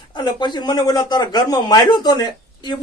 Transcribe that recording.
અને પછી મને ઓલા તારા ઘરમાં માર્યો તો ને એ.